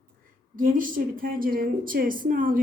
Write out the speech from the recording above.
Genişçe bir tencerenin içerisine alıyorum.